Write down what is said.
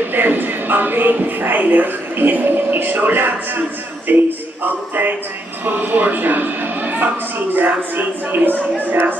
Bent alleen veilig in isolatie. Wees altijd gehoorzaam. Vaccinatie is.